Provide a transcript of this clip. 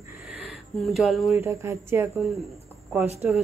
জলমুড়িটা খাচ্ছি এখন, কষ্ট।